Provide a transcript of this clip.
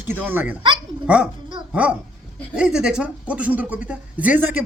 কি দেওয়ান লাগে না। হ্যাঁ হ্যাঁ, এই যে দেখছো না কত সুন্দর কবিতা, যে যাকে।